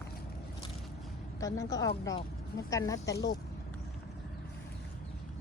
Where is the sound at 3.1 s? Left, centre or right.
Left.